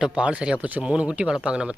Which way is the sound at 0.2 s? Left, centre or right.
Right.